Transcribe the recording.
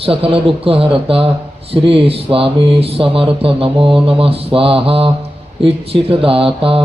सकल दुःख हरता श्री स्वामी समर्थ नमो नमः स्वाहा. इच्छितदाता.